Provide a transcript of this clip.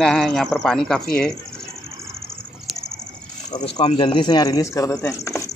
है, यहाँ पर पानी काफ़ी है। अब इसको हम जल्दी से यहाँ रिलीज़ कर देते हैं।